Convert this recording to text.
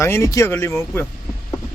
당연히 기어 걸리면 없고요.